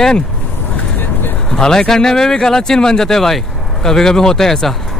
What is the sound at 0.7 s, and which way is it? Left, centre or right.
Vehicle, left.